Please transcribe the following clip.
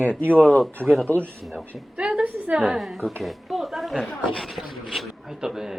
이거 두 개 다 떠줄 수 있나요 혹시? 네, 뜰 수 있어요. 네, 그렇게. 또 다른 네. 거. 활답에.